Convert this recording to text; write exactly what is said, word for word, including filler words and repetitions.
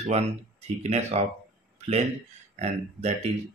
One thickness of flange, and that is.